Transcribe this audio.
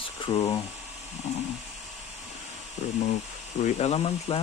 Screw, remove three element.